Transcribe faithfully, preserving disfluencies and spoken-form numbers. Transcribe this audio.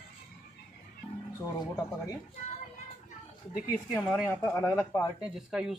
सो robot आप पकड़िए। तो देखिए इसके हमारे यहाँ पर अलग अलग पार्ट हैं जिसका यूज़।